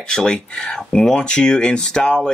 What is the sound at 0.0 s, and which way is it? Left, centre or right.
Speech, centre.